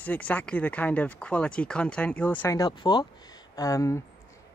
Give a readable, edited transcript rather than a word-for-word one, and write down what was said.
This is exactly the kind of quality content you're signed up for.